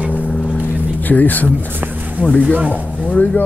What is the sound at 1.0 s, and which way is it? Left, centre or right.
Speech, left.